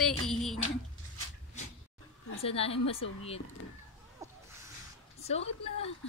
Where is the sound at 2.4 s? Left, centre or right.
Centre.